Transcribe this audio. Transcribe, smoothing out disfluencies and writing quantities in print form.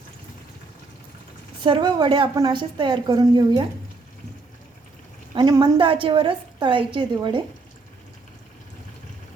सर्व वडे आपण असेच तयार करून घेऊया आणि मंद आचेवरच तळायचे ते वडे.